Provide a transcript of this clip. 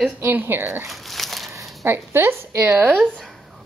Is in here. All right, this is